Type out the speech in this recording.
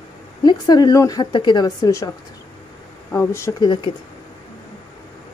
نكسر اللون حتى كده بس مش أكتر، اهو بالشكل ده كده.